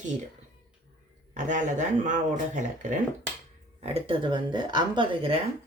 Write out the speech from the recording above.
கீரை, அதால் தான் மாவோட கலக்கிறேன். அடுத்தது வந்து 50 கிராம்.